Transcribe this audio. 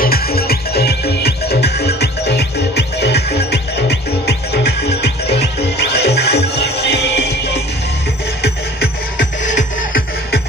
(no speech)